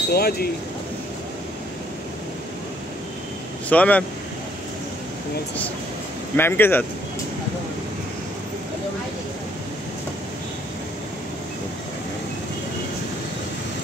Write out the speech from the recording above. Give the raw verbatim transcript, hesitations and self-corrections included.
Soha ji. Soha ma'am, ma'am के साथ।